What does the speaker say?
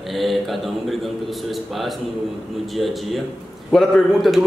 Cada um brigando pelo seu espaço no dia a dia. Agora a pergunta é do